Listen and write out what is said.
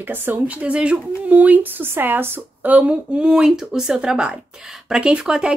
Te desejo muito sucesso, amo muito o seu trabalho. Para quem ficou até